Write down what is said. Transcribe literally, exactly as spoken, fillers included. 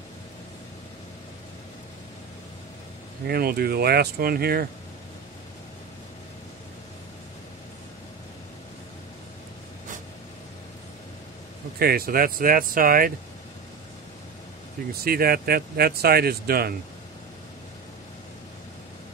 And we'll do the last one here. Okay, so that's that side. If you can see that, that, that side is done.